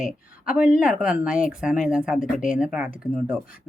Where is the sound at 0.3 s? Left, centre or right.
Centre.